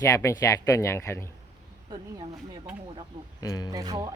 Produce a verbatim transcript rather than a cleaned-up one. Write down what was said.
แขกเป็นแขกต้นหยังคะนี่ ต้นนี้หยังแม่บ่ฮู้ดอกลูก อืม แต่เขา